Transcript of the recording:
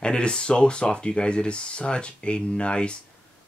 And it is so soft, you guys. It is such a nice